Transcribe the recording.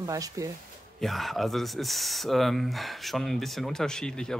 Beispiel? Ja, also das ist schon ein bisschen unterschiedlich.